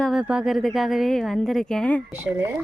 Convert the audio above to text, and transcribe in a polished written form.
பார்க்கறதுக்காகவே வந்திருக்கேன். ஸ்பெஷலு.